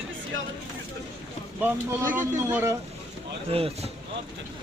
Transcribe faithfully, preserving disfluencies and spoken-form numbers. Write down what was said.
Bangolar on numara. Evet.